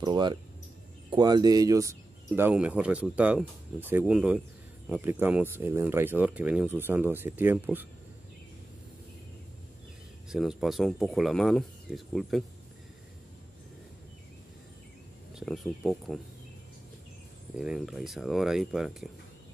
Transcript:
Probar cuál de ellos da un mejor resultado. El segundo, aplicamos el enraizador que veníamos usando hace tiempos. Se nos pasó un poco la mano, disculpen. Echamos un poco el enraizador ahí para que